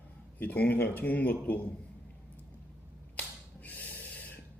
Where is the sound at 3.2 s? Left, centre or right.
Left.